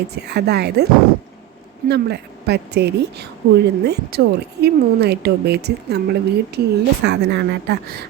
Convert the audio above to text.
അതായത് നമ്മളെ പച്ചരി, ഉഴുന്ന്, ചോറ്, ഈ മൂന്ന് ഐറ്റം ഉപയോഗിച്ച് നമ്മൾ വീട്ടിലുള്ള സാധനമാണ് കേട്ടോ.